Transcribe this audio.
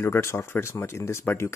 Loaded softwares much in this, but you